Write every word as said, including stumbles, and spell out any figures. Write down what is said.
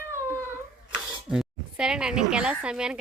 సరేనండి, ఇంకెలా సమయానికి.